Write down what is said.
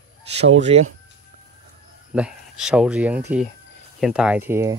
Sầu riêng. Đây, sầu riêng thì hiện tại thì.